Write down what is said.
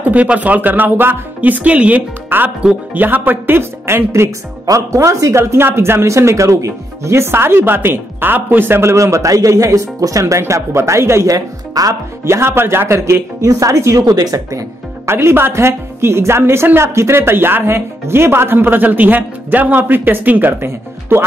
आपको paper solve करना होगा। इसके लिए आपको यहां पर tips and tricks और कौन सी गलतियां आप एग्जामिनेशन में करोगे, ये सारी बातें आपको इस सैंपल पेपर में बताई गई है, इस क्वेश्चन बैंक में आपको बताई गई है। आप यहां पर जाकर के इन सारी चीजों को देख सकते हैं। अगली बात है कि एग्जामिनेशन में आप कितने तैयार हैं, ये बात हमें पता चलती है जब हम अपनी टेस्टिंग करते हैं। तो।